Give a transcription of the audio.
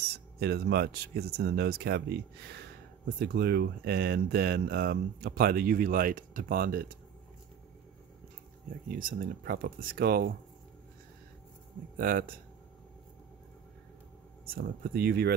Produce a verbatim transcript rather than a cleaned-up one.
It as much because it's in the nose cavity with the glue, and then um, apply the U V light to bond it. I can use something to prop up the skull like that. So I'm gonna put the U V resin.